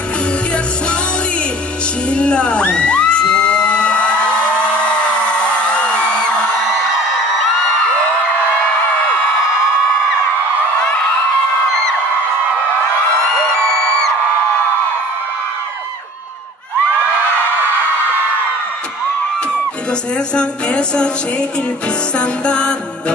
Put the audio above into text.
크게 소리 질러. 이거 세상에서 제일 비싼 단도.